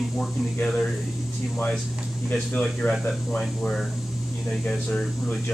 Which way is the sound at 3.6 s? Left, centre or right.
Centre.